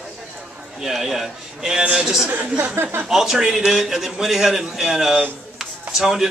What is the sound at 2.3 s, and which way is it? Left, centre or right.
Speech, right.